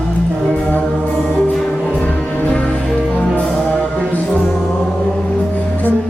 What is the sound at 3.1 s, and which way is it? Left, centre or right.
Music, left.